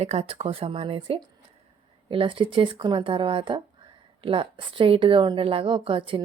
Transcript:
ఖర్చు కోసం అనేసి. ఇలా స్టిచ్ చేసుకున్న తర్వాత ఇలా స్ట్రైట్గా ఉండేలాగా ఒక చిన్న.